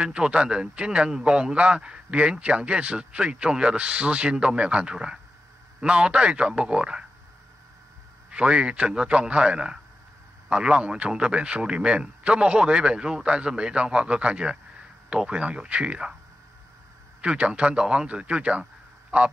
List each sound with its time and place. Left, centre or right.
0.0 s a man's voice: centre
8.3 s a man's voice: centre
17.2 s speech: centre